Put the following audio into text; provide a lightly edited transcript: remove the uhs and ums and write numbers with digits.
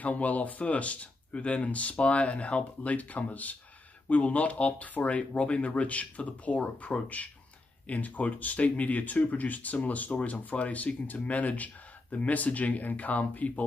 Become well off first, who then inspire and help latecomers. We will not opt for a robbing the rich for the poor approach. End quote. State media too produced similar stories on Friday, seeking to manage the messaging and calm people.